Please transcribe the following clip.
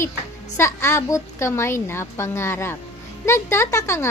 Sa abot kamay na pangarap. Nagtataka nga.